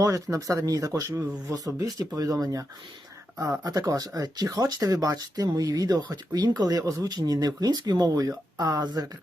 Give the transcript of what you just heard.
Можете написати мені також в особисті повідомлення. А також, чи хочете ви бачити мої відео, хоч інколи озвучені не українською мовою, а.